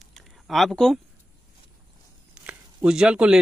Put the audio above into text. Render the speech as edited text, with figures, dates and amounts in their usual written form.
आपको उस जल को